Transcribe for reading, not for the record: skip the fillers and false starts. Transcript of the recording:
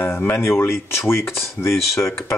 Manually tweaked these